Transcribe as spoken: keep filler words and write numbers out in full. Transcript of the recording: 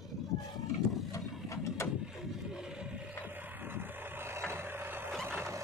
(no speech)